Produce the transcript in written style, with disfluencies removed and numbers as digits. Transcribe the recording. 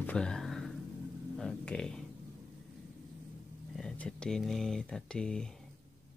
Oke ya, jadi ini tadi.